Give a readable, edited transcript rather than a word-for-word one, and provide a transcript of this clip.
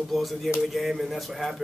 Blows at the end of the game, and that's what happened.